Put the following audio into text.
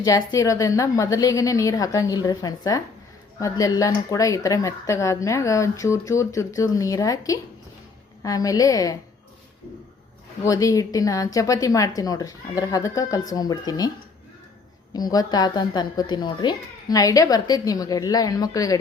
ಜಾಸ್ತಿ ಇರೋದ್ರಿಂದ ಮೊದಲಿಗೆ ನೀರು ಹಾಕಂಗಿಲ್ಲ ರೀ ಫ್ರೆಂಡ್ಸ. ಮೊದಲೆಲ್ಲನೂ ಕೂಡ ಈ ಥರ ಮೆತ್ತಗಾದ್ಮ್ಯಾಗ ಒಂದು ಚೂರು ಚೂರು ಚೂರು ಚೂರು ನೀರು ಹಾಕಿ ಆಮೇಲೆ ಗೋಧಿ ಹಿಟ್ಟಿನ ಚಪಾತಿ ಮಾಡ್ತೀನಿ ನೋಡಿರಿ. ಅದ್ರ ಹದಕ್ಕೆ ಕಲ್ಸ್ಕೊಂಬಿಡ್ತೀನಿ. ನಿಮ್ಗೆ ಗೊತ್ತಾತಂತ ಅನ್ಕೋತೀನಿ ನೋಡಿರಿ. ಐಡಿಯಾ ಬರ್ತೈತೆ ನಿಮಗೆ ಎಲ್ಲ ಹೆಣ್ಮಕ್ಳಿಗೆ.